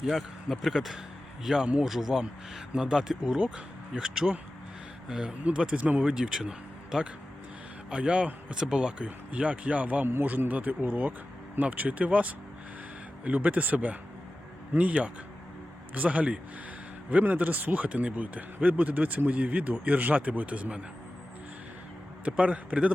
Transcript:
Як, наприклад, я можу вам надати урок, якщо, ну, давайте візьмемо, ви дівчина, так? А я оце балакаю. Як я вам можу надати урок, навчити вас любити себе? Ніяк. Взагалі. Ви мене навіть слухати не будете. Ви будете дивитися мої відео і ржати будете з мене. Тепер прийде до